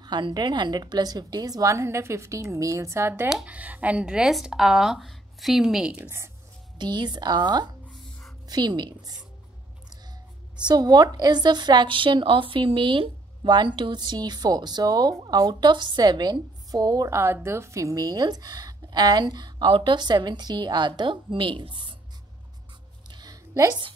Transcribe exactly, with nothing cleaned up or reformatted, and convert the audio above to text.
hundred, hundred plus fifty is one hundred fifty males are there and rest are females. These are females. So what is the fraction of female? one, two, three, four. So out of seven, four are the females and out of seven, three are the males. Let's